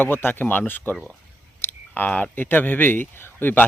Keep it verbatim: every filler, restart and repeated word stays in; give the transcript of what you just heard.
তাকে মানুষ করব। আর এটা ভেবেই ওই।